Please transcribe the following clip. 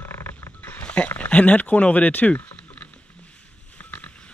And that corner over there too.